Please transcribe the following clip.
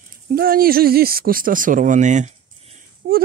Да, они же здесь с куста сорванные. Вот.